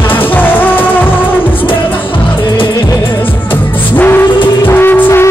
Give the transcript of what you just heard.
Home is where the heart is. Sweet.